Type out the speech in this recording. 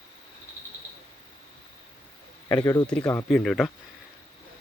ഇടയ്ക്കോട്ട് ഒത്തിരി കാപ്പിയുണ്ട് കേട്ടോ.